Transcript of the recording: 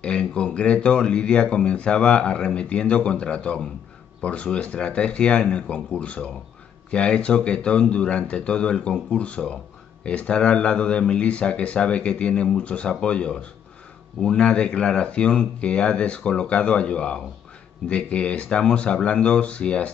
En concreto, Lidia comenzaba arremetiendo contra Tom por su estrategia en el concurso, que ha hecho que Tom durante todo el concurso estar al lado de Melissa, que sabe que tiene muchos apoyos. Una declaración que ha descolocado a Joao, de que estamos hablando si.